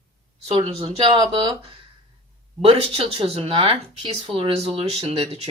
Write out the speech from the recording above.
Sorunuzun cevabı barışçıl çözümler, peaceful resolution dedi.